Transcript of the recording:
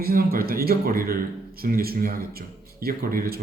통신성과 일단 이격거리를 주는 게 중요하겠죠. 이격거리를.